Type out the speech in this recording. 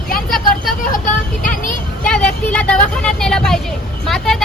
यांचं कर्तव्य होतं की त्यांनी त्या व्यक्तीला दवाखान्यात नेलं पाहिजे, मात्र.